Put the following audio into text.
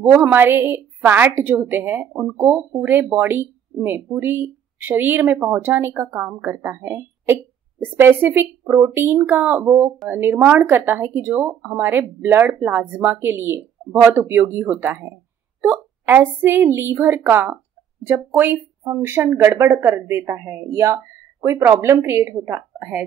वो हमारे फैट जो होते हैं उनको पूरे बॉडी में, पूरी शरीर में पहुंचाने का काम करता है। एक स्पेसिफिक प्रोटीन का वो निर्माण करता है कि जो हमारे ब्लड प्लाज्मा के लिए बहुत उपयोगी होता है। तो ऐसे लीवर का जब कोई फंक्शन गड़बड़ कर देता है या कोई प्रॉब्लम क्रिएट होता है।